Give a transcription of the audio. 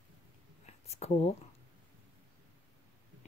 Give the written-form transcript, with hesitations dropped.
That's cool.